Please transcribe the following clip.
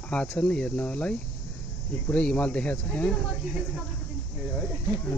आछन् हेर्नलाई। यो पुरै हिमाल देखाएको छ यहाँ।